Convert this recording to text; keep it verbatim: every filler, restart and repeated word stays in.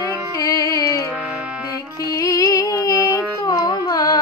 দেখি তোমার।